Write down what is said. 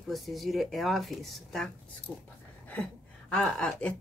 Vocês viram, é o avesso, tá? Desculpa. É